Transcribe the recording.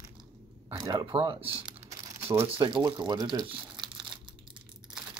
I got a prize. So let's take a look at what it is.